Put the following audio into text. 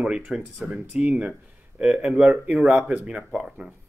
2017, and where INRAP has been a partner.